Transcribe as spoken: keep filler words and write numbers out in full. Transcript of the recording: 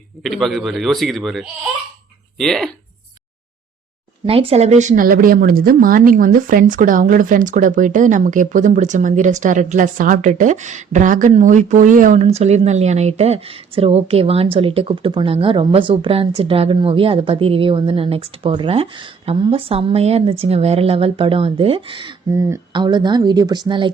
எட்டி பார்க்குது பாரு, யோசிக்குது பாரு. ஏ. நைட் செலிப்ரேஷன் நல்லபடியாக முடிஞ்சது. மார்னிங் வந்து ஃப்ரெண்ட்ஸ் கூட, அவங்களோட ஃப்ரெண்ட்ஸ் கூட போயிட்டு நமக்கு எப்போதும் பிடிச்ச மந்தி ரெஸ்டாரண்ட்டில் சாப்பிட்டுட்டு டிராகன் மூவி போய் ஆகணும்னு சொல்லியிருந்தேன் இல்லையா நைட்டு. சரி ஓகே வான்னு சொல்லிட்டு கூப்பிட்டு போனாங்க. ரொம்ப சூப்பராக இருந்துச்சு டிராகன் மூவி. அதை பற்றி ரிவ்யூ வந்து நான் நெக்ஸ்ட் போடுறேன். ரொம்ப செம்மையாக இருந்துச்சுங்க, வேறு லெவல் படம் அது. அவ்வளோதான். வீடியோ பிடிச்சிருந்தா லைக்.